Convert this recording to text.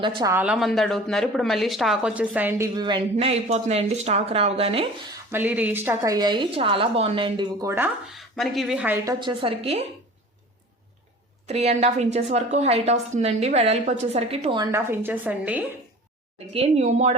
చాలా మంది అడుగుతున్నారు. ఇప్పుడు మళ్ళీ స్టాక్ వచ్చేసాయండి. ఇవి వెంటనే అయిపోతున్నాయండి. స్టాక్ రావగానే మళ్ళీ రీస్టాక్ అయ్యాయి. చాలా బాగున్నాయండి ఇవి కూడా. మనకి ఇవి హైట్ వచ్చేసరికి 3.5 ఇంచెస్ వరకు హైట్ వస్తుందండి. వెడల్పు వచ్చేసరికి 2.5 ఇంచెస్ అండి. మనకి న్యూ మోడల్.